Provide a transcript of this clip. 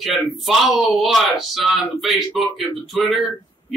Can follow us on the Facebook and the Twitter.